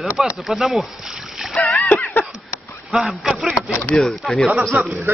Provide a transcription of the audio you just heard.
Опасно, по одному. А, как прыгать-то? Где конец?